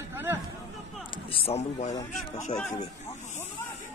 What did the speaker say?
İstanbul Bayrampaşa ekibi.